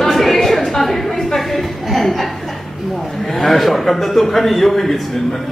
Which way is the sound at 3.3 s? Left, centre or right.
Centre.